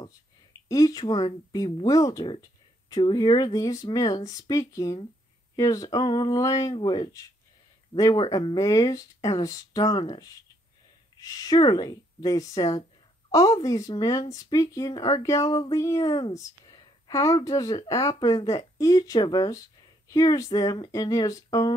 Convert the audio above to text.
Each one bewildered to hear these men speaking his own language. They were amazed and astonished. Surely, they said, all these men speaking are Galileans. How does it happen that each of us hears them in his own